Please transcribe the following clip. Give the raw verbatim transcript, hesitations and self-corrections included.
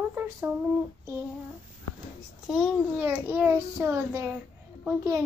Are there so many ears? Change your ears so they're pointy.